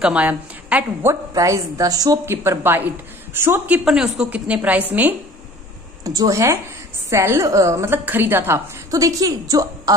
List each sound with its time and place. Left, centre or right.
0.0 s a woman's voice: centre
1.3 s a woman's voice: right
2.2 s a woman's voice: right
3.8 s a woman's voice: centre
6.0 s a woman's voice: right
8.9 s a woman's voice: right